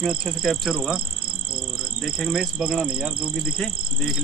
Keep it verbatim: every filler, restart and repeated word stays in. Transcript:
में अच्छे से कैप्चर होगा। और देखेंगे, मैं इस बगना नहीं यार, जो भी दिखे देख।